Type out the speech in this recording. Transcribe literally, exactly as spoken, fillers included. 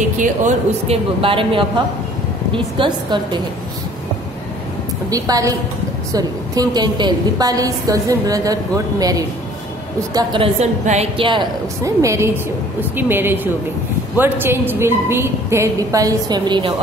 देखिए और उसके बारे में अब हम डिस्कस करते हैं। Deepali sorry think and tell. Deepali cousin brother got married. उसका कजन भाई क्या उसने मैरिज उसकी मैरिज हो गई। What change will be there Deepali family now?